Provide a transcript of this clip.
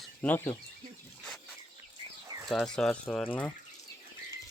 નાખ્યું. તો આ સવાર સવારના.